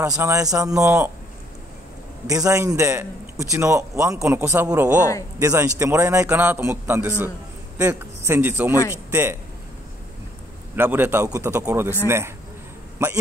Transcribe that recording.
早苗さんのデザインで、うちのワンコの小三郎をデザインしてもらえないかなと思ったんです。で、先日思い切ってラブレターを送ったところですね、まあ、